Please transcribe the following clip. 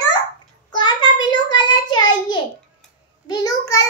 कौन सा blue colour चाहिए? Blue colour.